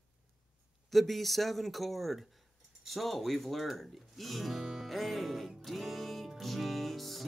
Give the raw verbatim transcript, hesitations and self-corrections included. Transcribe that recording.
The B seven chord. So we've learned E, A, D, G, C.